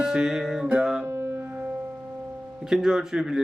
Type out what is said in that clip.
Si, la. İkinci ölçüyü bilelim.